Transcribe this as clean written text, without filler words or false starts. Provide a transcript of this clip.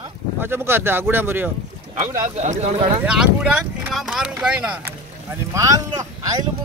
मातशें मुखार ते आगुड्या बरी. आगुड्याक थिंगा मारूंक जायना आनी मारलो आयलो.